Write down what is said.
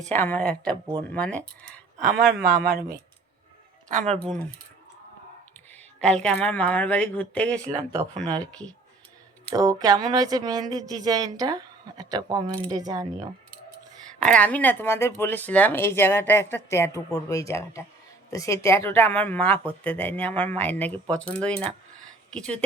আমার একটা বোন, মানে আমার মামার মেয়ে, আমার বোনু। কালকে আমার মামার বাড়ি ঘুরতে গেছিলাম তখন আর কি। তো কেমন হয়েছে মেহেন্দির ডিজাইনটা একটা কমেন্টে জানিও। আর আমি না তোমাদের বলেছিলাম এই জায়গাটা একটা ট্যাটু করবো এই জায়গাটা, তো সেই ট্যাটুটা আমার মা করতে দেয়নি, আমার মায়ের নাকি পছন্দই না কিছুতে।